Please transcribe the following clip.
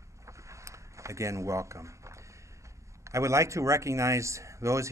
Again, welcome. I would like to recognize those